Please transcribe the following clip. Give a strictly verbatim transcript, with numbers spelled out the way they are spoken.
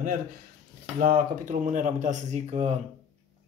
Mâner. La capitolul mâner am uitat să zic că